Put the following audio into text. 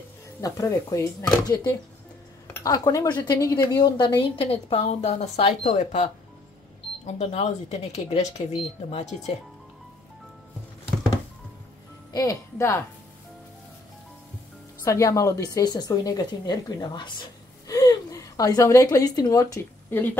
Na prve koje naiđete. A ako ne možete nigde, vi onda na internet, pa onda na sajtove, pa onda nalazite neke greške vi domaćice. E, da. Sad ja malo da istresem svoju negativnu energiju na vas. Ali sam rekla istinu u oči, je li